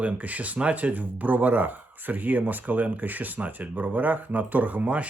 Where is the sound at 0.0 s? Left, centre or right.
Right.